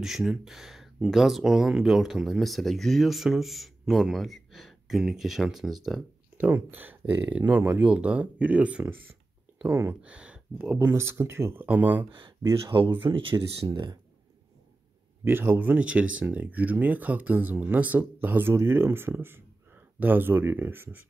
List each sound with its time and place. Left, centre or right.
0.0 s speech: centre
6.3 s speech: right
9.7 s speech: right
10.0 s speech: centre; by 11.6 s right
11.6 s speech: right
12.6 s speech: right
13.7 s speech: right
15.2 s speech: right